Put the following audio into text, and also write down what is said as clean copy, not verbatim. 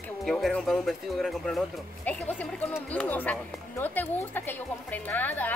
Que vos querés comprar un vestido, querés comprar otro. Es que vos siempre con lo mismo, o sea, no te gusta que yo compre nada.